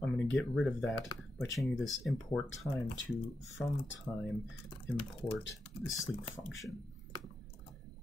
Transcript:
I'm going to get rid of that by changing this import time to from time import the sleep function.